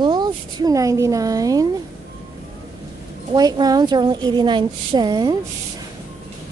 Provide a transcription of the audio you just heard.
$2.99. White rounds are only 89 cents.